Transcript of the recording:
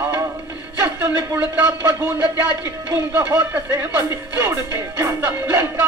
शस्त्र निपुणता बघून त्याची गुंग होत से मती, सोडते त्याचा लंका.